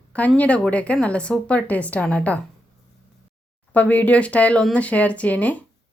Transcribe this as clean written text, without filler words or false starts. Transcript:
കഞ്ഞിയുടെ കൂടെയൊക്കെ നല്ല സൂപ്പർ ടേസ്റ്റാണ് കേട്ടോ. അപ്പോൾ വീഡിയോ ഇഷ്ടമായാൽ ഒന്ന് ഷെയർ ചെയ്യണേ.